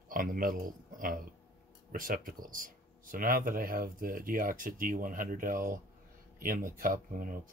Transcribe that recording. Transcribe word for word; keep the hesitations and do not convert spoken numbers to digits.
On the metal uh, receptacles. So now that I have the Deoxit D one hundred L in the cup, I'm going to